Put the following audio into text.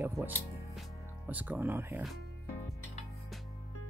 Of what's going on here.